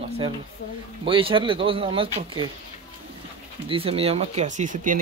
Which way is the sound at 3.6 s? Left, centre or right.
Right.